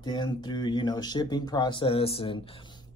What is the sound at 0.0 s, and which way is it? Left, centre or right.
Speech, centre.